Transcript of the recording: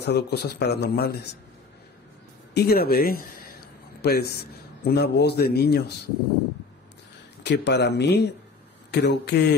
Pasado cosas paranormales. Y grabé, pues, una voz de niños que para mí creo que